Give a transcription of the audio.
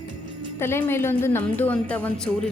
ತಲೆ ಮೇಲೊಂದು ನಮ್ಮದು ಅಂತ ಒಂದು ಸೂರು.